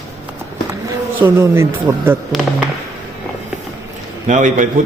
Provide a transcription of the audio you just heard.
So no need for that one. Now if I put